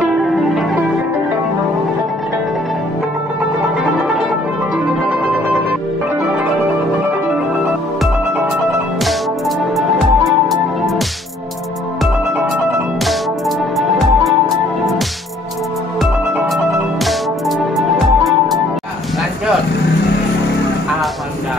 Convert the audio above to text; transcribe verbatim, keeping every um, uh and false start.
Lanjut. Alhamdulillah.